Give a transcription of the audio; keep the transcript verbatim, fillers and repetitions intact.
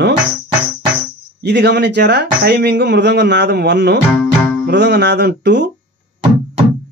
ఇది గమనించారా? టైమింగ్ మృదంగ నాదం వన్, మృదంగ నాదం టూ.